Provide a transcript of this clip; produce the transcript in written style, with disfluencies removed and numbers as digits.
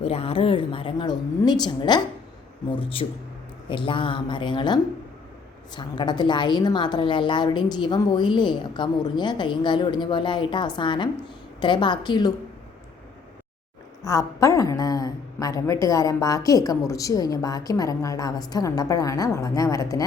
ഒരു 6-7 മരങ്ങൾ ഒന്നിച്ചങ്ങട് മുറിച്ചു. എല്ലാ മരങ്ങളും സങ്കടത്തിലായി എന്ന് മാത്രമല്ല, എല്ലാവരുടെയും ജീവൻ പോയില്ലേ, ഒക്കെ മുറിഞ്ഞ് കയ്യും കാലും ഒടിഞ്ഞ പോലെ ആയിട്ട് അവസാനം ഇത്രേ ബാക്കിയുള്ളൂ. അപ്പോഴാണ് മരം വെട്ടുകാരൻ ബാക്കിയൊക്കെ മുറിച്ചു കഴിഞ്ഞ് ബാക്കി മരങ്ങളുടെ അവസ്ഥ കണ്ടപ്പോഴാണ് വളഞ്ഞ മരത്തിന്.